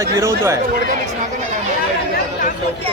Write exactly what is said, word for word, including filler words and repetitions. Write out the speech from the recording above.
जिरवतोय.